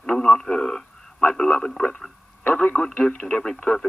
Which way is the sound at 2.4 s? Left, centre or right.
Left.